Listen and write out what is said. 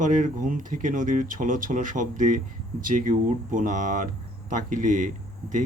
ঘুম থেকে নদীর ছলছল শব্দে জেগে উঠব না আর, তাকিলে।